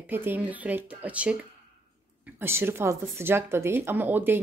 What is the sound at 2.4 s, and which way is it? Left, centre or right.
A woman's voice, right.